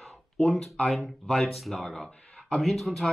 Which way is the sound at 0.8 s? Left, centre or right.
Centre.